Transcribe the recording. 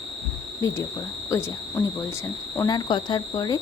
Video করা। ওই যে উনি বলছেন, ওনার কথার পরে।